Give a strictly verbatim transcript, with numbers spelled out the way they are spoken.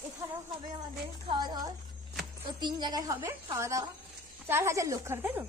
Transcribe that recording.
এখানেও হবে আমাদের খাওয়া দাওয়া। তো তিন জায়গায় হবে খাওয়া দাওয়া, চার হাজার লোক খাবে, তাই তো?